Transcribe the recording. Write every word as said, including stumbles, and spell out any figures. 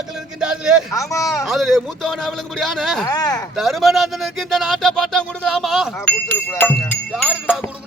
இருக்கின்றார்களே. ஆமா. அதிலே மூத்தவனா விளங்கும்படியான ஆ. தருமநாதனுக்கு இந்த நாட்டை பட்டம் கொடுக்கலாமா? ஆ, கொடுத்துட கூடாதுங்க. யாருக்கு நான் கொடுக்கணும்?